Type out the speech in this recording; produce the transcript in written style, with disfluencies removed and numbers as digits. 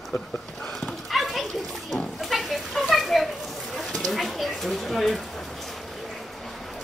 Oh, thank you. Oh, thank you. Oh, thank you. Thank you.